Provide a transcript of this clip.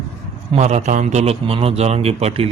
मराठा आंदोलक मनोज जरांगे पाटील.